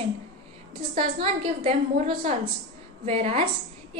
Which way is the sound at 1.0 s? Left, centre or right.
Right.